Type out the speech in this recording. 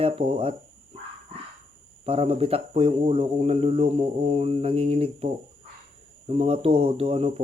Po at para mabitak po yung ulo kung nalulumo o nanginginig po yung mga tuhod o ano po.